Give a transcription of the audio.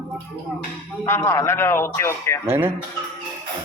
ఆహా, అలాగా, okay okay. నేనే.